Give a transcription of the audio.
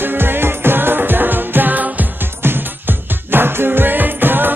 The rain come down, down. Let the rain come.